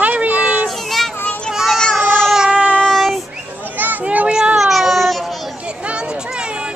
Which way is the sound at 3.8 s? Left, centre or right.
Right.